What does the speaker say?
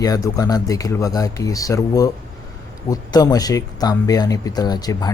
या दुकानात देखील बघा की सर्व उत्तम असे तांबे आणि पितळाचे भांडे.